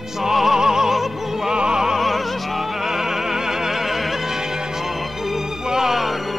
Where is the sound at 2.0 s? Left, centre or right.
Centre.